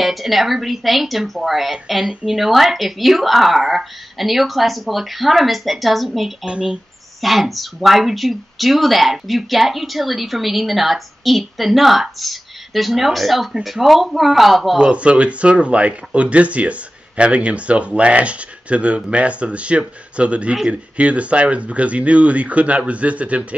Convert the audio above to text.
And everybody thanked him for it. And you know what? If you are a neoclassical economist, that doesn't make any sense. Why would you do that? If you get utility from eating the nuts, eat the nuts. There's no self-control problem. Well, so it's sort of like Odysseus having himself lashed to the mast of the ship so that he could hear the sirens because he knew he could not resist the temptation.